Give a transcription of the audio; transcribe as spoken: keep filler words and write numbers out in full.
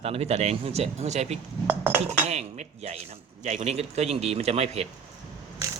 ตำน้ำพริกตาแดงเพิ่งจะเพิ่งใช้พริกพริกแห้งเม็ดใหญ่นะครับใหญ่กว่านี้ก็ยิ่งดีมันจะไม่เผ็ด